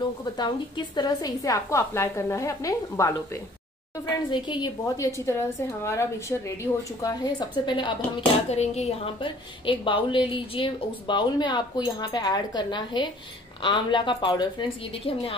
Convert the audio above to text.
लोगों को बताऊंगी किस तरह से इसे आपको अप्लाई करना है अपने बालों पे। तो फ्रेंड्स देखिए, ये बहुत ही अच्छी तरह से हमारा मिक्सचर रेडी हो चुका है। सबसे पहले अब हम क्या करेंगे, यहाँ पर एक बाउल ले लीजिए। उस बाउल में आपको यहाँ पे ऐड करना है आंवला का पाउडर। फ्रेंड्स ये देखिए, हमने